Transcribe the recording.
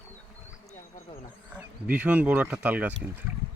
ভীষণ বড় একটা তাল গাছ কিন্তু।